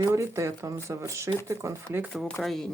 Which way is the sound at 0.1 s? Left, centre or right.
Right.